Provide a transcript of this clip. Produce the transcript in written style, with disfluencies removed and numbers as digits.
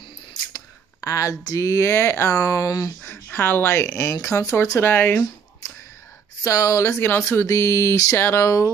I did highlight and contour today. So let's get on to the shadow.